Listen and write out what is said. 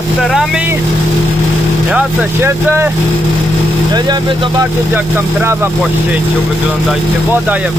Sterami. Ja se siedzę. Jedziemy zobaczyć, jak tam trawa po ścięciu wygląda i czy woda jest.